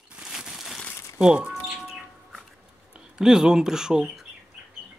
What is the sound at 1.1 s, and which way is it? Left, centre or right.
Speech, centre.